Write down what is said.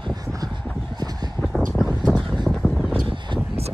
It's